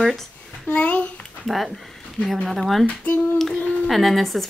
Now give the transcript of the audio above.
But we have another one. Ding, ding. And then this is